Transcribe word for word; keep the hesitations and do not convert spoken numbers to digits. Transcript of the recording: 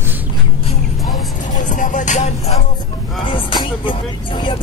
You post was never done. I'm a this beat you, you.